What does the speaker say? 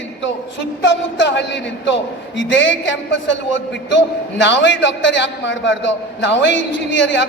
ನಿಂತು, ಸುತ್ತಮುತ್ತ ಹಳ್ಳಿ ನಿಂತು, ಇದೇ ಕ್ಯಾಂಪಸ್ಸಲ್ಲಿ ಓದ್ಬಿಟ್ಟು ನಾವೇ ಡಾಕ್ಟರ್ ಯಾಕೆ ಮಾಡಬಾರ್ದು, ನಾವೇ ಇಂಜಿನಿಯರ್ ಯಾಕೆ?